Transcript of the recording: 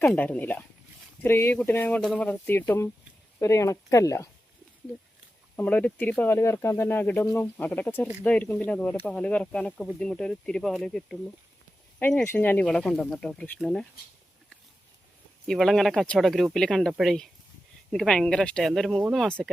ഉണ്ടായിരുന്നില്ല. ചെറിയ കുട്ടീനെ കൊണ്ടൊന്ന് വളർത്തിയിട്ടും ഒരു ഇണക്കല്ല. നമ്മളൊരു ഇത്തിരി പാല് കറക്കാൻ തന്നെ അകിടൊക്കെ ചെറുതായിരിക്കും. പിന്നെ അതുപോലെ പാല് കറക്കാനൊക്കെ ബുദ്ധിമുട്ട്, ഒരു ഇത്തിരി പാല് കിട്ടുള്ളൂ. അതിനുശേഷം ഞാൻ ഇവളെ കൊണ്ടുവന്നിട്ടോ കൃഷ്ണനെ. ഇവളങ്ങനെ കച്ചവട ഗ്രൂപ്പിൽ കണ്ടപ്പോഴേ എനിക്ക് ഭയങ്കര ഇഷ്ടമായി. എന്തൊരു 3 മാസമൊക്കെ.